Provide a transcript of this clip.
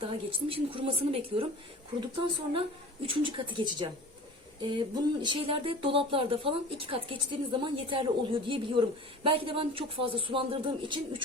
Daha geçtim. Şimdi kurumasını bekliyorum. Kuruduktan sonra üçüncü katı geçeceğim. Bunun şeylerde, dolaplarda falan iki kat geçtiğiniz zaman yeterli oluyor diye biliyorum. Belki de ben çok fazla sulandırdığım için 3